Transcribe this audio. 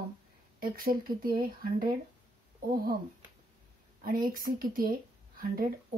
XL किती आहे? 100 ohm. आणि XC किती आहे? 100.